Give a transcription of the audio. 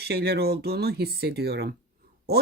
Şeyler olduğunu hissediyorum. O